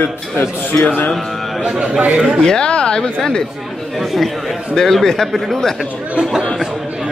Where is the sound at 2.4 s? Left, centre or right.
Centre.